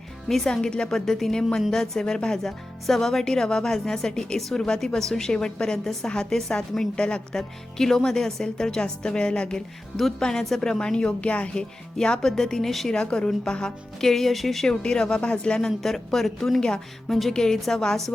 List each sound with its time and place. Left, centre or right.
0.3 s a woman's voice: centre; by 11.6 s left
11.9 s a woman's voice: centre
12.9 s a woman's voice: centre
14.0 s speech: centre
14.7 s a woman's voice: centre
15.8 s speech: centre
16.6 s a woman's voice: centre
17.1 s a woman's voice: centre